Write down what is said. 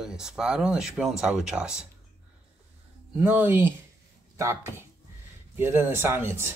To jest par, one śpią cały czas. No i tapi. Jedyny samiec.